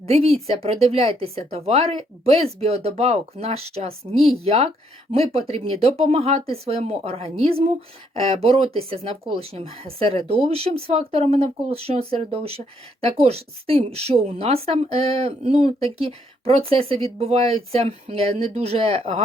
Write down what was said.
Дивіться, продивляйтеся товари, без біодобавок в наш час ніяк. Ми потрібні допомагати своєму організму боротися з навколишнім середовищем, з факторами навколишнього середовища, також з тим, що у нас там ну, такі процеси відбуваються не дуже.